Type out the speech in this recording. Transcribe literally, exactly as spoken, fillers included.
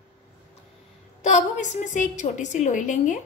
तो अब हम इसमें से एक छोटी सी लोई लेंगे।